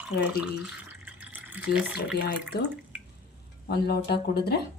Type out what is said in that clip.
Ready, juice ready ಆಯಿತು. ಒಂದು ಲೋಟ ಕುಡಿದ್ರೆ.